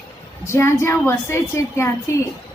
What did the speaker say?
જ્યાં જ્યાં વસે છે ત્યાંથી.